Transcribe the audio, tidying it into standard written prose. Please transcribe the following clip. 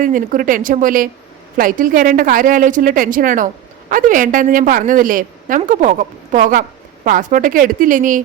നിനക്കൊരു ടെൻഷൻ പോലെ? ഫ്ലൈറ്റിൽ കയറേണ്ട കാര്യം ആലോചിച്ചുള്ള ടെൻഷനാണോ? അത് വേണ്ട എന്ന് ഞാൻ പറഞ്ഞതല്ലേ. നമുക്ക് പോകാം. പാസ്പോർട്ടൊക്കെ എടുത്തില്ലേ നീ?